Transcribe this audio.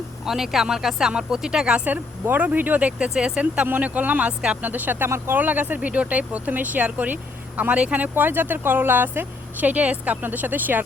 অনেকে আমার কাছে আমার প্রতিটা গাছের বড় ভিডিও দেখতে চেয়েছেন, তা মনে করলাম আজকে আপনাদের সাথে আমার করলা গাছের ভিডিওটাই প্রথমে শেয়ার করি। আমার এখানে কয় জাতের করলা আছে সেইটাই আজকে আপনাদের সাথে শেয়ার।